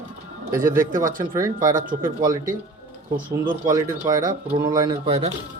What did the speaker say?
এই যে দেখতে পাচ্ছেন ফ্রেন্ড, পায়রার চোখের কোয়ালিটি খুব সুন্দর কোয়ালিটির পায়রা, পুরোনো লাইনের পায়রা।